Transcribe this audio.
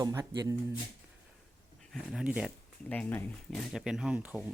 ลมพัดเย็น นะแล้วนี่แดดแรงหน่อยเนี่ยจะเป็นห้องโถง